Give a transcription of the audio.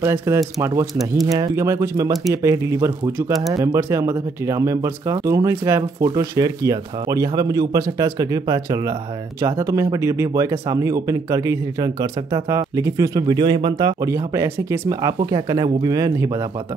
पता इसके अंदर स्मार्ट वॉच नहीं है, क्योंकि हमारे कुछ मेंबर्स का ये पहले डिलीवर हो चुका है। मेंबर्स से मतलब टेलीग्राम मेंबर्स का, तो उन्होंने इसका यहाँ पे फोटो शेयर किया था और यहाँ पे मुझे ऊपर से टच करके भी पता चल रहा है। चाहता तो मैं यहाँ पर डिलीवरी बॉय के सामने ही ओपन करके इसे रिटर्न कर सकता था, लेकिन फिर उसमें वीडियो नहीं बनता और यहाँ पर ऐसे केस में आपको क्या करना है वो भी मैं नहीं बता पाता।